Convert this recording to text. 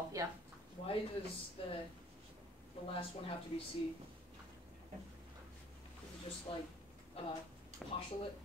Yeah. Why does the last one have to be C? Is it just like postulate?